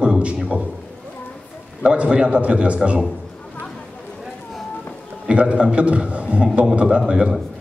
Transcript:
У учеников? Давайте вариант ответа я скажу. Играть в компьютер? Дома-то да, наверное.